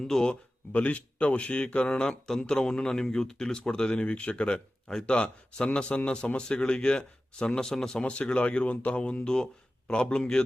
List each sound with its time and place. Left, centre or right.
0.0 s speech: centre
0.7 s speech: left; by 8.0 s centre
8.0 s speech: left